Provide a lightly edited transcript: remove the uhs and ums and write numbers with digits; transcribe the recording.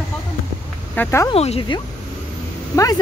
Já tá longe, viu? Mas